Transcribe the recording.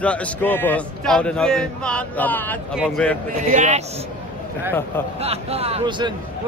That to score, but I don't know. Man, lad, I'm on there. Yes! Buzzing.